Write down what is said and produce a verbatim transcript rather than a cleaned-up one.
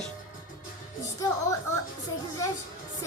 İşte o, o sekiz yaş.